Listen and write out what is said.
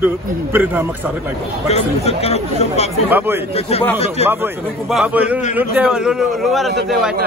Président Macky Sall rek laay topp. Baboy, Baboy, Baboy, lu teew lu war a sa teewaay.